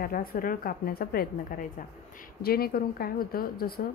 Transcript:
याला सरळ कापण्याचा प्रयत्न करायचा, जेणेकरून काय होतं, जसं.